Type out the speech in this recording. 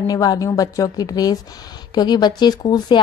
करने वाली हूँ बच्चों की ड्रेस, क्योंकि बच्चे स्कूल से।